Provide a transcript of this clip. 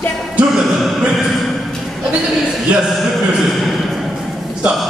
Together with With the music. Yes, with music. Start.